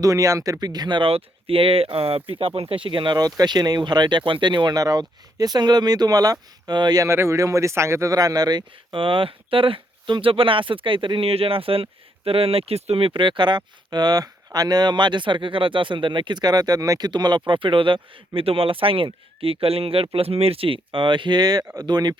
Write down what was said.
दोन्ही आंतरपीक घेणार आहोत. ते पीक आपण कसे घेणार आहोत, कसे नाही, व्हरायट्या कोणत्या निवडणार आहोत, हे सगळं मी तुम्हाला येणाऱ्या व्हिडिओमध्ये सांगतच राहणार आहे. तर तुमचं पण असंच काहीतरी नियोजन असेल तर नक्कीच तुम्ही प्रयोग करा आणि माझ्यासारखं करायचं असेल तर नक्कीच करा, त्यात नक्की तुम्हाला प्रॉफिट होतं. मी तुम्हाला सांगेन की कलिंगड प्लस मिरची हे दोन्ही.